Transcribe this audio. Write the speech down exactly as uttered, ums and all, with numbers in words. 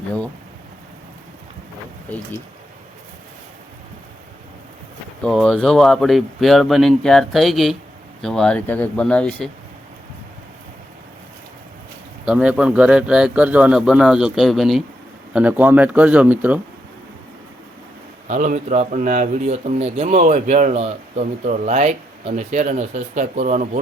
જુઓ, થઈ ગઈ. તો જુઓ, આપણી ભેળ બનીને તૈયાર થઈ ગઈ. જુઓ, આ રીતે કંઈક બનાવી છે. તમે પણ ઘરે ટ્રાય કરજો અને બનાવજો કેવી બની અને કોમેન્ટ કરજો મિત્રો. હાલો મિત્રો, આપણને આ વિડીયો તમને ગમ્યો હોય ભેળનો તો મિત્રો લાઈક અને શેર અને સબસ્ક્રાઈબ કરવાનું ભૂલ.